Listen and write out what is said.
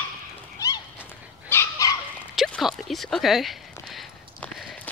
Two collies, okay.